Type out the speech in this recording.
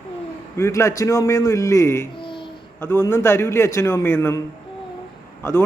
വീട്ടിൽ അച്ഛനും അമ്മയൊന്നും ഇല്ലേ? അതൊന്നും തരൂലേ അച്ഛനും അമ്മയൊന്നും? അതുകൊണ്ട്.